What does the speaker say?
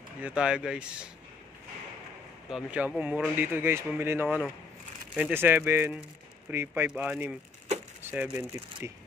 Dito tayo guys. Dami shampoo. Murang dito guys. Bumili ng ano. 27, 3, 5, 6, 750.